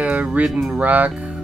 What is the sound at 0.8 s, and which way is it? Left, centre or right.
Speech, right.